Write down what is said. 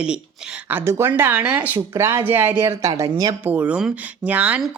അതുകൊണ്ടാണ് ശുക്രാചാര്യർ തടഞ്ഞപ്പോഴും ഞാൻ